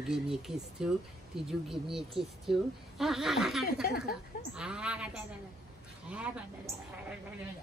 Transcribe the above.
Give me a kiss too? Did you give me a kiss too?